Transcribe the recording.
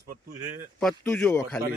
પત્તું છે. પત્તું જુઓ ખાલી.